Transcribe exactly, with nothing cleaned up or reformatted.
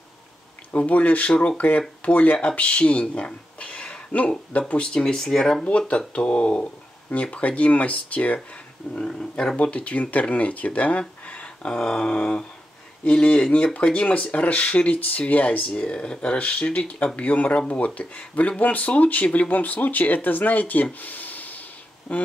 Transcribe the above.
в более широкое поле общения. Ну, допустим, если работа, то необходимость работать в интернете, да, или необходимость расширить связи, расширить объем работы. В любом случае, в любом случае, это, знаете,